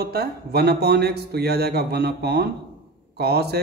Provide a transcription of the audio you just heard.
होता है 1 upon x, तो यह आ जाएगा 1 अपॉन कॉस।